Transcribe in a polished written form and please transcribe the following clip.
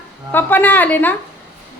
पप्पा नाही आले ना?